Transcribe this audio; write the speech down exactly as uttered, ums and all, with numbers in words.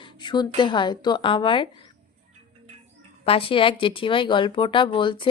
শুনতে হয়। তো আমার পাশে এক জেঠিমাই গল্পটা বলছে।